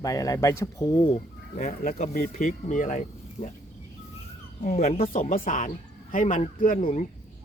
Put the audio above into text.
ใบอะไรใบชะพูนะแล้วก็มีพริกมีอะไรเนี่ย เหมือนผสมผสานให้มันเกื้อหนุน